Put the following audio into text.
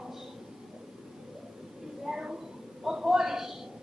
Fizeram horrores.